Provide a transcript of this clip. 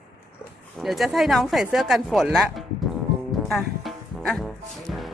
เดี๋ยวจะให้น้องใส่เสื้อกันฝนละ อ่ะ อ่ะ